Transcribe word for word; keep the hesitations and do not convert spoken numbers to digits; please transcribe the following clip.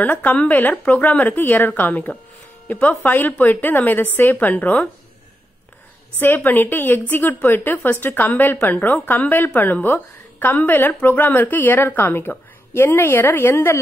Compiler ப்ரோக்ராமருக்கு error காமிக்கும். இப்போ file போயிட்டு நம்ம இதை சேவ் பண்றோம். சேவ் பண்ணிட்டு எக்ஸிக்யூட் போயிட்டு ஃபர்ஸ்ட் கம்பைல் பண்றோம். கம்பைல் பண்ணும்போது கம்பைலர் ப்ரோக்ராமருக்கு எரர் காமிக்கும். என்ன எரர், எந்த